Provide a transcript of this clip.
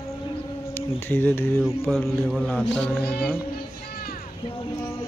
धीरे धीरे ऊपर लेवल आता रहेगा।